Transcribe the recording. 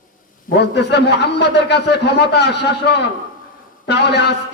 বলতেছে মুহাম্মদের কাছে ক্ষমতা শাসন, তাহলে আজকে।